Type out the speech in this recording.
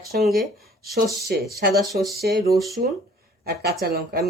একসঙ্গে সর্ষে, সাদা সর্ষে, রসুন আর কাঁচা লঙ্কা। আমি